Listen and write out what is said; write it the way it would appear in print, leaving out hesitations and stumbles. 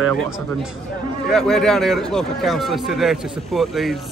What's happened? Yeah, we're down here at local councillors today to support these